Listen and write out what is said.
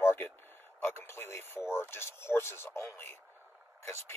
Market completely for just horses only, because